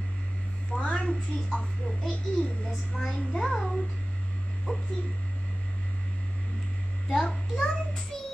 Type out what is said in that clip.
Palm tree of UAE. Let's find out. Oopsie. The plum tree.